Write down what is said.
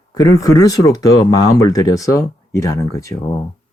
그럴수록 더 마음을 들여서 일하는 거죠.